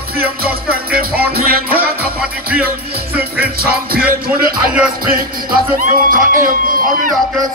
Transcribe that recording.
Just make the fun rain, man on top of the game. Sipping champagne to the highest peak. That's the future aim. How did I get?